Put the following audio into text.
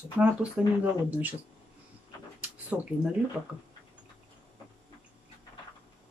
Она просто не голодная сейчас. Сок ей налью пока.